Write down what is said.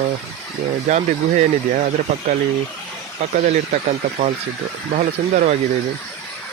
Zombie ಗುಹೆ ಏನಿದೆಯಾ ಅದರ ಪಕ್ಕದಲ್ಲಿರ್ತಕ್ಕಂಥ falls ಇದು. ಬಹಳ ಸುಂದರವಾಗಿದೆ ಇದು.